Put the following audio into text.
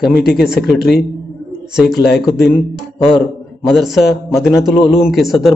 committee के secretary Sheikh लायकुद्दीन और मदरसा मदीनतुल उलूम के सदर